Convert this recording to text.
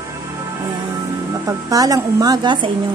Ayan, mapagpalang umaga sa inyong